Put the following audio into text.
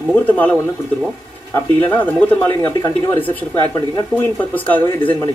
முகூர்த்த மாலை ஒன்று கொடுத்துருவோம். அப்படி இல்லைனா அந்த முகூர்த்த மாலை நீங்கள் அப்படி கண்டினியூவாக ரிசப்ஷனுக்கு ஆட் பண்ணிக்கிங்கன்னா 2 இன் பர்பஸ்க்காகவே டிசைன் பண்ணி.